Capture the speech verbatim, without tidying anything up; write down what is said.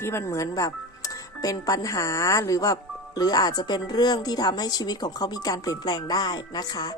ที่มันเหมือนแบบ เป็นปัญหาหรือแบบหรืออาจจะเป็นเรื่องที่ทำให้ชีวิตของเขามีการเปลี่ยนแปลงได้นะคะ